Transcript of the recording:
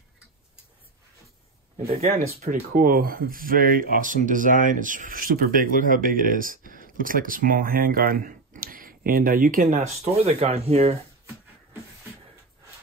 And again, it's pretty cool. Very awesome design. It's super big. Look how big it is. Looks like a small handgun. And you can store the gun here.